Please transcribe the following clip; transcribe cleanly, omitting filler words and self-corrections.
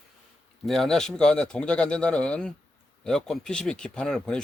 네, 안녕하십니까. 네, 동작이 안 된다는 에어컨 PCB 기판을 보내주셨.